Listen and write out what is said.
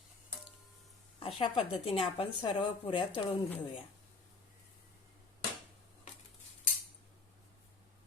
अशा पद्धतीने आपण सर्व पुऱ्या तळून घेऊया.